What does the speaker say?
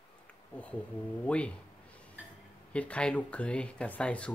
โอ้โห เฮ็ดไข่ลูกเขยก็ใส่สู